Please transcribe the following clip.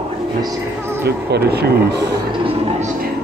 Just look for the shoes.